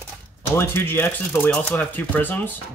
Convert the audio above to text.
Only 2 GXs, but we also have 2 Prisms.